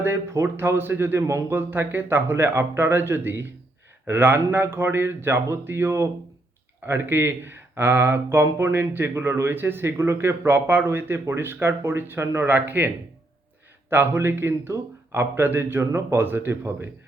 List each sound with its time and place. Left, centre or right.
0.0 s speech: right
13.9 s speech: right